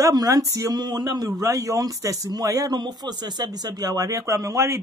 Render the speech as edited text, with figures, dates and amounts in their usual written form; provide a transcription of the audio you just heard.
Mmeranteɛ mu na mewura youngsters mu a, yɛ no mofo sɛ sɛbisɛbi awareɛ koraa menware.